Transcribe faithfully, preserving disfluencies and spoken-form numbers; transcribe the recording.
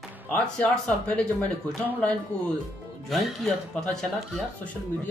आज से आठ साल पहले जब मैंने क्वेटा ऑनलाइन को ज्वाइन किया तो पता चला कि यार सोशल मीडिया।